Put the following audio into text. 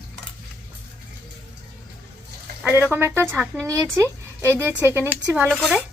আর এরকম একটা ছাঁকনি নিয়েছি, এই দিয়ে ছেঁকে নিচ্ছি ভালো করে।